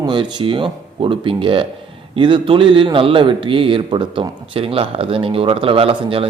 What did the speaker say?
முயற்சியும் கொடுப்பீங்க. இது தொழிலில் நல்ல வெற்றியை ஏற்படுத்தும். சரிங்களா? அது நீங்கள் ஒரு இடத்துல வேலை செஞ்சாலும்